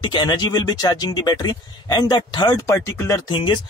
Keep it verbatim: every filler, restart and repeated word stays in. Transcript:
Energy will be charging the battery. And the third particular thing is